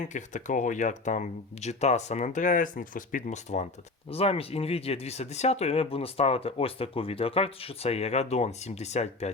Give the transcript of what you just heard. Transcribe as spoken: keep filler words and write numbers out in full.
Такого як там G T A San Andreas, Need for Speed Most Wanted. Замість Nvidia двісті десять ми будемо ставити ось таку відеокарточку, це є Radeon сімдесят п'ять.